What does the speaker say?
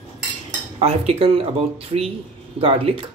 I have taken about 3 garlic.